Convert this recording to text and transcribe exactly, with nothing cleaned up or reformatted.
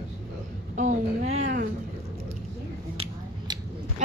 Oh man.